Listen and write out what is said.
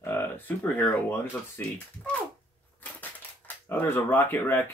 superhero ones. Let's see. Oh, there's a Rocket Raccoon.